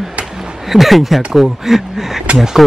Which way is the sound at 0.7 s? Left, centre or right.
Centre.